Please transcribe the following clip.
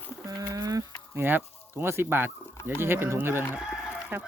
อืม นี่ครับถุงละ10 บาท เดี๋ยวจะให้เป็นถุงให้เบิ่งครับ ครับ